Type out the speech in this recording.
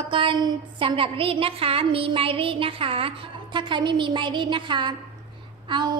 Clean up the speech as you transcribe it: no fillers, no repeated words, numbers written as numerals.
กรณ์สำหรับรีดนะคะ มีไม้รีดนะคะ ถ้าใครไม่มีไม้รีดนะคะ เอา